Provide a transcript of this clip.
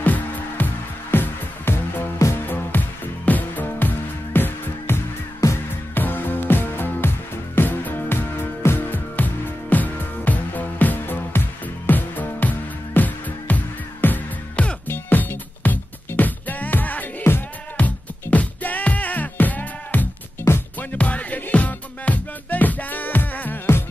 When your body gets down from aggravation.